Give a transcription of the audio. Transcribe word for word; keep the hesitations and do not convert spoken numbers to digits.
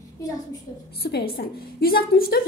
yüz altmış dörd. Supersən. yüz altmış dörd.